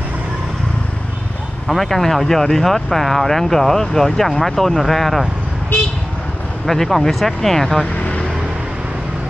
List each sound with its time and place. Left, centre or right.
1.7 s speech: centre
6.6 s speech: centre
7.8 s vehicle: left